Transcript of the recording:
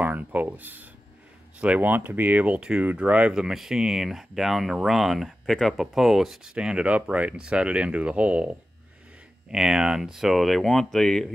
Barn posts. So they want to be able to drive the machine down the run, pick up a post, stand it upright, and set it into the hole. And so they want the